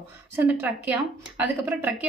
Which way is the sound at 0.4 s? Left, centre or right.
Centre.